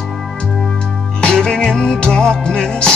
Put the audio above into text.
Living in darkness.